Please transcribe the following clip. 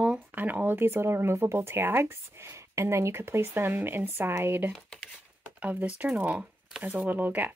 On all of these little removable tags, and then you could place them inside of this journal as a little gift.